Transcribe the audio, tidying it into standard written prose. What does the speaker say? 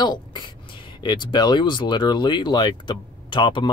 Its belly was literally like the top of my